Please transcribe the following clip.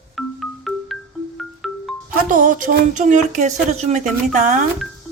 파도 총총 이렇게 썰어주면 됩니다.